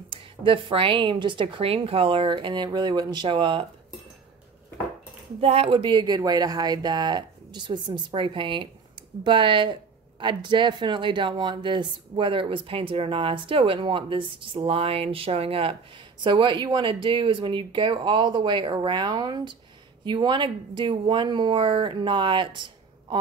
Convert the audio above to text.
the frame just a cream color and it really wouldn't show up. That would be a good way to hide that, just with some spray paint. But I definitely don't want this, whether it was painted or not, I still wouldn't want this just line showing up. So what you want to do is when you go all the way around, you want to do one more knot.